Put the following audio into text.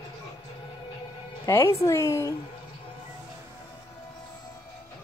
Paisley.